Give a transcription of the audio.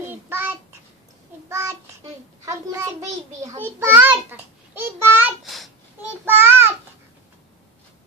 Ibat. Ibat. Hug mo si baby. Hug Ibat. Ibat. Ibat.